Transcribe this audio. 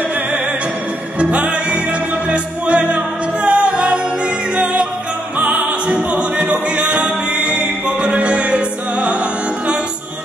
Para ir a mi otra escuela de bandido jamás podré elogiar a mi pobreza. Tan solo.